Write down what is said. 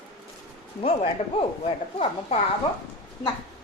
അമ്മ വേണ്ടപ്പോ വേണ്ടപ്പോ, അമ്മ പാവം. എന്നാ.